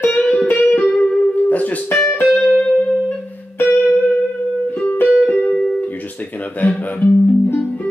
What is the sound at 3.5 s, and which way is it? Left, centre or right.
Music, left.